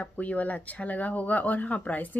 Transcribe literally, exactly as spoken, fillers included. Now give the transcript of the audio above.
आपको ये वाला अच्छा लगा होगा। और हाँ, प्राइसिंग।